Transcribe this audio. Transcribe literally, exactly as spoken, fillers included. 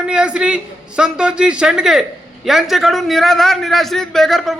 माननीय श्री संतोषजी शेंडगे यांच्याकडून निराधार, निराश्रित, बेघर.